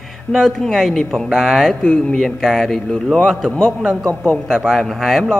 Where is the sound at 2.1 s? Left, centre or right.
Centre.